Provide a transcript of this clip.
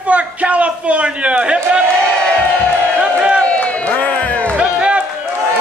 For California! Hip hip! Hip hip! Hip hip!